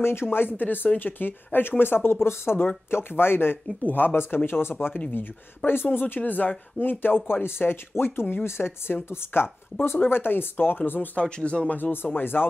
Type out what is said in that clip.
O mais interessante aqui é a gente começar pelo processador, que é o que vai, né, empurrar basicamente a nossa placa de vídeo. Para isso vamos utilizar um Intel Core i7 8700K. O processador vai estar em estoque, nós vamos estar utilizando uma resolução mais alta.